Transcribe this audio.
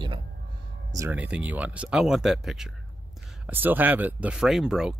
Is there anything you want? I said, I want that picture. I still have it. The frame broke.